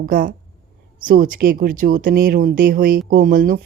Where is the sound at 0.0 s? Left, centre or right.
Right.